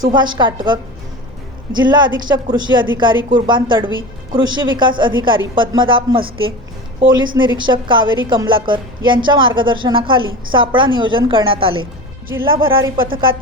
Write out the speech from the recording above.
सुभाष काटकर, जिल्हा अधीक्षक कृषी अधिकारी कुर्बान तडवी, कृषी विकास अधिकारी पद्मनाभ म्हस्के, पोलीस निरीक्षक कावेरी कमलाकर यांच्या मार्गदर्शनाखाली सापळा नियोजन करण्यात आले. जिल्हा भरारी पथकात.